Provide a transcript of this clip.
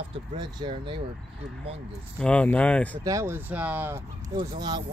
Off the bridge there, and they were humongous. Oh, nice. But that was, it was a lot.